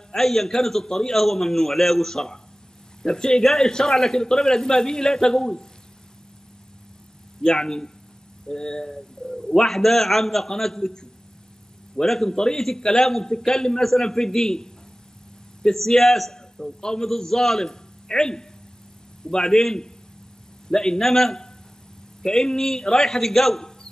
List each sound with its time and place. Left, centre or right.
0.1 s a man's voice: centre
7.4 s a man's voice: centre